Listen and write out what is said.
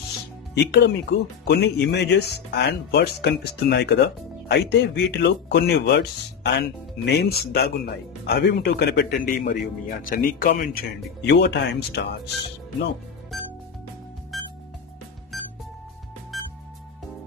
ఇక్కడ మీకు కొన్ని images and words కనిపిస్తున్నాయి కదా. అయితే వీటిలో కొన్ని words and names దాగున్నాయి. అవేమిటో కనిపెట్టండి మరియు మీ ఆన్సర్ని కామెంట్ చేయండి. Your time starts now.